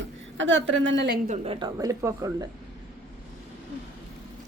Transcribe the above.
അത് അത്രയും തന്നെ ലെങ്ത് ഉണ്ട് കേട്ടോ, വലിപ്പമൊക്കെ ഉണ്ട്.